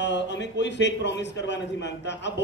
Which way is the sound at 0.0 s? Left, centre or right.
Left.